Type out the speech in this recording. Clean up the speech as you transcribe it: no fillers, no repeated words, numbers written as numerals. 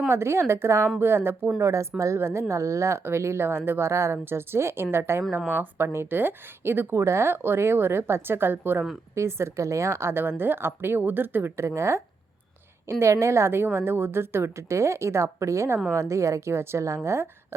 மாதிரி அந்த கிராம்பு அந்த பூண்டோட ஸ்மெல் வந்து நல்லா வெளியில் வந்து வர ஆரம்பிச்சிருச்சு. இந்த டைம் நம்ம ஆஃப் பண்ணிவிட்டு இது கூட ஒரே ஒரு பச்சை கற்பூரம் பீஸ் இருக்கு இல்லையா, அதை வந்து அப்படியே உதிர்த்து விட்டுருங்க. இந்த எண்ணெயில் அதையும் வந்து உதிர்த்து விட்டுட்டு இதை அப்படியே நம்ம வந்து இறக்கி வச்சிடலாங்க.